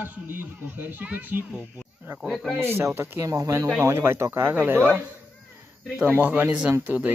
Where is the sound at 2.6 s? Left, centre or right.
Right.